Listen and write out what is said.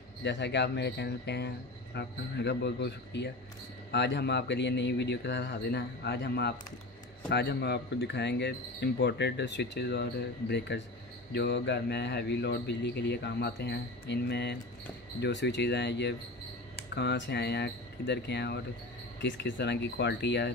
जैसा कि आप मेरे चैनल पे हैं, आपका बहुत बहुत शुक्रिया। आज हम आपके लिए नई वीडियो के साथ हाजिर हैं। आज हम आपको दिखाएंगे इम्पोर्टेड स्विचेस और ब्रेकर्स जो घर में हैवी लोड बिजली के लिए काम आते हैं। इनमें जो स्विचेस हैं ये कहाँ से आए हैं, किधर के हैं और किस किस तरह की क्वालिटी है।